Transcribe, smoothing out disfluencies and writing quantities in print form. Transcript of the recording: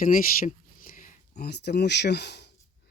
Нижче. Ось, тому що.